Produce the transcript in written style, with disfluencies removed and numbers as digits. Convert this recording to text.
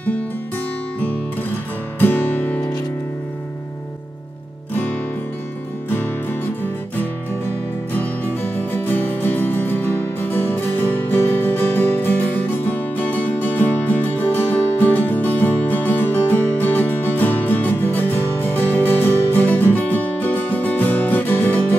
(no speech)